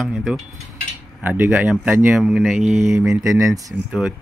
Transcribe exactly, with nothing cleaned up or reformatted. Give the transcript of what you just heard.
Yang tu. Ada gak yang bertanya mengenai maintenance untuk.